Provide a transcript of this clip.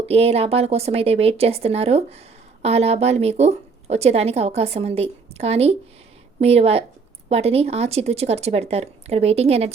ఏ లాభాల కోసం అయితే వెయిట్ చేస్తున్నారో ఆ లాభాలు మీకు వచ్చేదానికి అవకాశం ఉంది. కానీ మీరు వాటిని ఆచితూచి ఖర్చు పెడతారు. ఇక్కడ వెయిటింగ్ ఎనర్జీ.